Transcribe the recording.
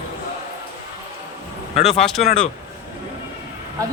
నడు, ఫాస్ట్గా నడు.